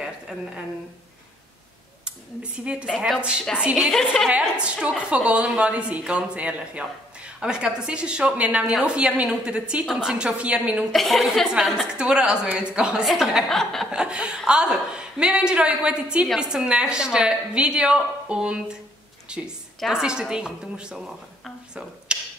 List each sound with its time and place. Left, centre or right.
0.0 s a sound: centre
2.0 s a woman's voice: centre
3.8 s a woman's voice: centre
4.4 s a woman's voice: centre
10.9 s a woman's voice: centre
11.9 s a woman's voice: centre
13.5 s a woman's voice: centre
13.9 s a woman's voice: centre
21.7 s a sound: centre